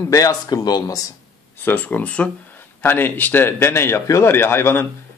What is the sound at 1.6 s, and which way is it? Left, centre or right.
A man's voice, left.